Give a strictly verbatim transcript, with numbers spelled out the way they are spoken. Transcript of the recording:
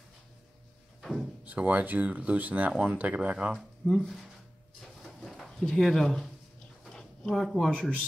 So why'd you loosen that one and take it back off? Hmm? It had a lock washer.